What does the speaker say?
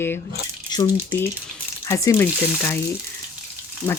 ಶುಂಠಿ, ಹಸಿಮೆಣಸಿನ್ಕಾಯಿ. ಮತ್ತು.